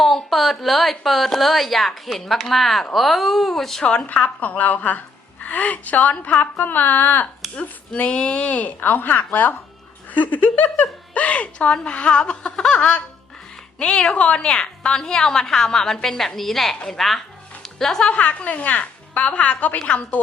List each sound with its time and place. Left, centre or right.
0.0 s a woman's voice: centre
3.8 s a woman's voice: left
17.6 s music: centre
18.1 s a woman's voice: left